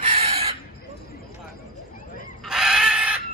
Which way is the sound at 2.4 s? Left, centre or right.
Centre.